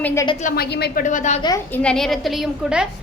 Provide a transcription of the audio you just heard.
இந்த இடத்துல மகிமைப்படுவதாக. இந்த நேரத்திலையும் கூட.